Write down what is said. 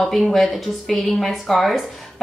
Helping with just fading my scars.